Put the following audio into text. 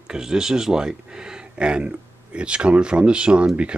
Because this is light and it's coming from the sun because